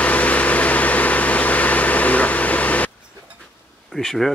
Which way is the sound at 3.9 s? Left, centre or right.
Centre.